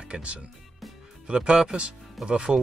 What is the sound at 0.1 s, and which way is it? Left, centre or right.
Speech, right.